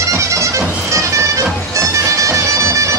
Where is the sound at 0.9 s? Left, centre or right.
Right.